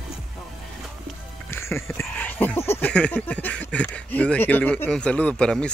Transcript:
Dice aquí un saludo para mí.